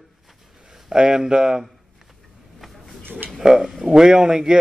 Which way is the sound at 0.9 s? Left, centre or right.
Centre.